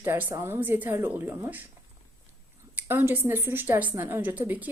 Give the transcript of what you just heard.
Dersi almamız yeterli oluyormuş. Öncesinde sürüş dersinden önce tabii ki.